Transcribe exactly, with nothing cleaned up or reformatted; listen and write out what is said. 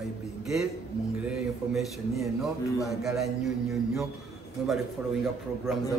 Subscribing, mwongere information eno. Tubaagala nnyo nnyo nnyo. Mwebale kufollowinga program.